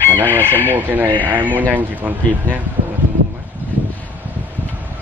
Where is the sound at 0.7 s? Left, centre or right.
Right.